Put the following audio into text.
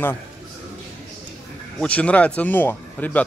Очень нравится, но, ребят,